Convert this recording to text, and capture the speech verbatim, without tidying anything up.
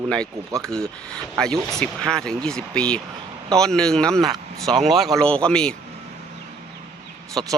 ในกลุ่มก็คืออายุ สิบห้าถึงยี่สิบ ปี ต้นหนึ่งน้ำหนัก สองร้อยกว่าโลก็มี สด